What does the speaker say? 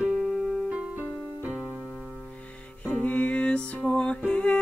E is for.